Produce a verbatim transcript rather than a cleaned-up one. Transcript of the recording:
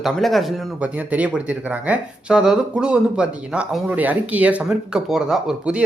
தமிழக அரசியல் வந்து பார்த்தீங்கன்னா தெரியப்படுத்தியிருக்கிறாங்க. ஸோ அதாவது குழு வந்து பார்த்தீங்கன்னா அவங்களுடைய அறிக்கையை சமர்ப்பிக்க போகிறதா ஒரு புதிய.